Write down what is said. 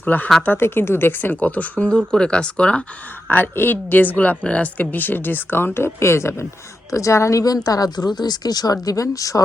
হাতাতে কিন্তু দেখছেন কত সুন্দর করে কাজ করা। আর এই ড্রেসগুলো আপনারা আজকে বিশেষ ডিসকাউন্টে পেয়ে যাবেন। তো যারা নেবেন তারা দ্রুত স্ক্রিনশট দিবেন।